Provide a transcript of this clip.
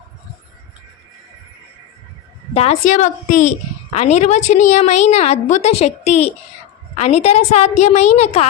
దాస్యభక్తి అనిర్వచనీయమైన అద్భుత శక్తి, అనితర సాధ్యమైన.